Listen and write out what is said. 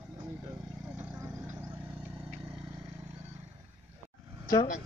ចុះ។